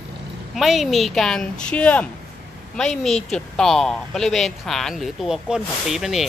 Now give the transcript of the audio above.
ไม่มีการเชื่อม ไม่มีจุดต่อบริเวณฐานหรือตัวก้นของปี๊บนั่นเอง